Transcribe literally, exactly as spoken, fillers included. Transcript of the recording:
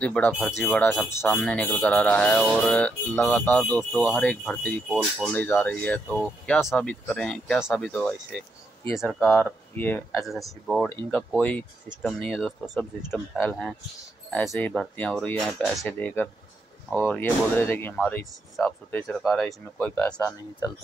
ही बड़ा फर्जीवाड़ा सब सामने निकल कर आ रहा है और लगातार दोस्तों हर एक भर्ती की पोल खोली जा रही है। तो क्या साबित करें, क्या साबित होगा इससे? ये सरकार, ये S S S C board, इनका कोई सिस्टम नहीं है दोस्तों, सब सिस्टम फेल हैं। ऐसे ही भर्तियां हो रही हैं पैसे देकर। और ये बोल रहे थे कि हमारी साफ सुथरी सरकार है, इसमें कोई पैसा नहीं चलता।